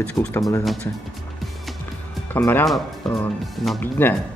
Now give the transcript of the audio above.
Stabilizaci. Kamera nabídne.